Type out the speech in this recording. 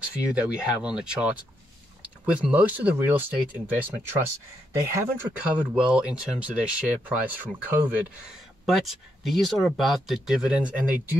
View that we have on the chart. With most of the real estate investment trusts, they haven't recovered well in terms of their share price from COVID, but these are about the dividends, and they do